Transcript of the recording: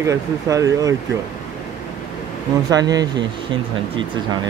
这个是3029，我们三天行新城际自强。